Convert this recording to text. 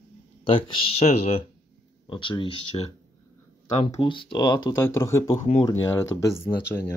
Tak szczerze, oczywiście. Tam pusto, a tutaj trochę pochmurnie, ale to bez znaczenia.